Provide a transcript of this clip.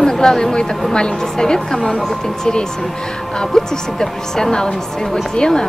Самый главный мой такой маленький совет, кому он будет интересен. Будьте всегда профессионалами своего дела.